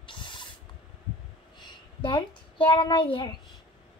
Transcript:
Then he had an idea.